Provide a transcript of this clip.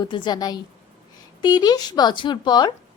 জানাই। 30 বছর পর।